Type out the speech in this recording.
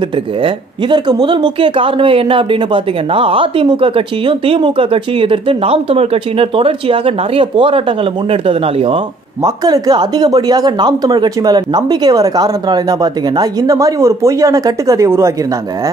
இருக்கு. இதற்கு முதல் முக்கிய காரணமே என்ன அப்படின்னு பாத்தீங்கன்னா, அதிமுக கட்சியும் திமுக கட்சியும் எதிர்த்து நாம் தமிழ் கட்சியினர் தொடர்ச்சியாக நிறைய போராட்டங்களை முன்னெடுத்ததுனாலையும் மக்களுக்கு அதிகப்படியாக நாம் தமிழர் கட்சி மேல நம்பிக்கை வர காரணத்தினால தான் பாத்தீங்கன்னா இந்த மாதிரி ஒரு பொய்யான கட்டுக்கதையை உருவாக்கியிருந்தாங்க.